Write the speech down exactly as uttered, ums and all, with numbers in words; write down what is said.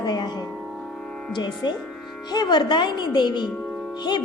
गया है, जैसे हे वरदायिनी देवी, हे।